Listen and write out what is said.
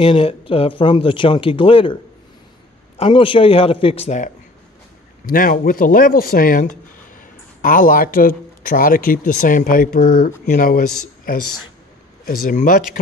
In it from the chunky glitter. I'm going to show you how to fix that. Now, with the level sand, I like to try to keep the sandpaper, you know, as in much